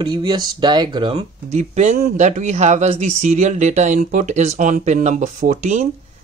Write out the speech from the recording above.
Previous diagram, the pin that we have as the serial data input is on pin number 14.